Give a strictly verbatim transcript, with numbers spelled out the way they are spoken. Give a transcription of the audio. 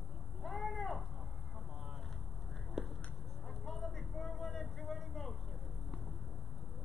Come on. I called it before it went into any motion.